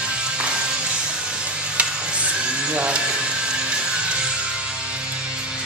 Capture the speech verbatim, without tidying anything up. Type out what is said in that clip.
Sinyal.